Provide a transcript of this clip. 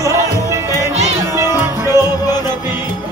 Home and you I'm sure gonna be.